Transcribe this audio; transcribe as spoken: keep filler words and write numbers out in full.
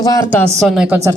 Варта сольної концертної.